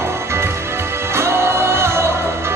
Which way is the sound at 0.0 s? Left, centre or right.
Right.